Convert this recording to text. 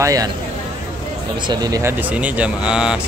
Nelayan. Nah, bisa dilihat di sini jamaah.